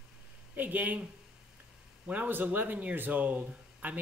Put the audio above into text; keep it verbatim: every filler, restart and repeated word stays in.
Hey gang, when I was eleven years old, I made